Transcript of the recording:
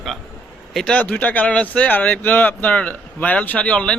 এটা দুইটা কালার আছে, আর একটা আপনার ভাইরাল শাড়ি অনলাইন।